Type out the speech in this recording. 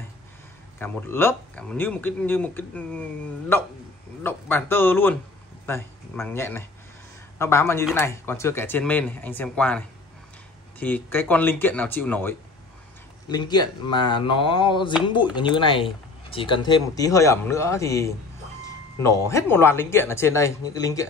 Cả một lớp, cả một, như một cái động động bàn tơ luôn. Đây, màng nhện này nó bám vào như thế này, còn chưa kể trên main này, anh xem qua này, thì cái con linh kiện nào chịu nổi? Linh kiện mà nó dính bụi như thế này, chỉ cần thêm một tí hơi ẩm nữa thì nổ hết một loạt linh kiện ở trên đây. Những cái linh kiện.